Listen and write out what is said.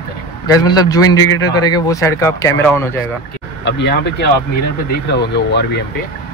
Guys मतलब जो indicator करेगा वो साइड का आप कैमरा ऑन हो जाएगा। अब यहाँ पे क्या आप मिरर पे देख रहे होंगे ORVM पे।